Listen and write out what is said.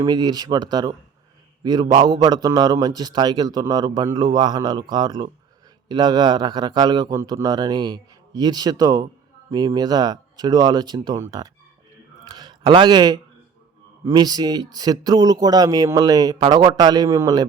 మీద ఈర్ష్యపడతారు. వీరు బాగుపడుతున్నారు, మంచి స్థాయికి వెళ్తున్నారు, బండ్లు, వాహనాలు, కార్లు ఇలాగా రకరకాలుగా కొంటున్నారని ఈర్ష్యతో మీ మీద చెడు ఆలోచనతో ఉంటారు. అలాగే మీ శత్రువులు కూడా మిమ్మల్ని పడగొట్టాలి, మిమ్మల్ని.